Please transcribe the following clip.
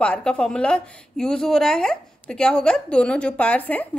पार का formula use हो रहा है, तो क्या होगा, दोनों जो पार्स हैं।